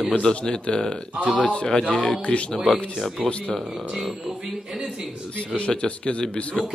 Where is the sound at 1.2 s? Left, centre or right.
Left.